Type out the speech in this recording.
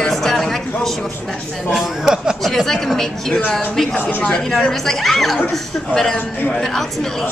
Goes, "Darling, I can push you off of that fence." She goes, "I can make you make up your mind," and I'm just like, ah! But ultimately,